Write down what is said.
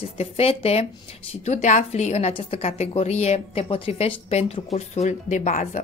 Aceste fete și tu te afli în această categorie, te potrivești pentru cursul de bază.